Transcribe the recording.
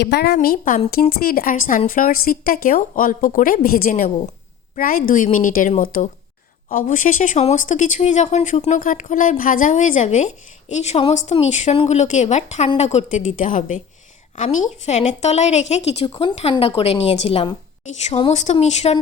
এবার আমি pumpkin seed আর sunflower সিডটাকেও অল্প করে ভেজে নেব, প্রায় 2 মিনিটের মতো। অবশেষে সমস্ত কিছুই যখন শুকনো কাঠখোলায় ভাজা হয়ে যাবে, এই সমস্ত মিশ্রণগুলোকে এবার ঠান্ডা করতে দিতে হবে। আমি ফ্যানের তলায় রেখে কিছুক্ষণ ঠান্ডা করে নিয়েছিলাম। এই সমস্ত মিশ্রণ।